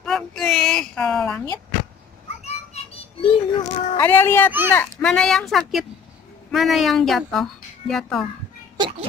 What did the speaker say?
Kalau langit? Biru. Ada lihat enggak mana yang sakit? Mana yang jatuh? Jatuh.